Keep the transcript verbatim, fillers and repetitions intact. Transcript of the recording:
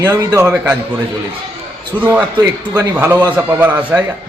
নিয়মিতভাবে কাজ করে চলেছি, শুধুমাত্র একটুখানি ভালোবাসা পাবার আশায়।